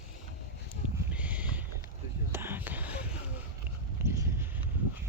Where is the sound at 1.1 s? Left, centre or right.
Centre.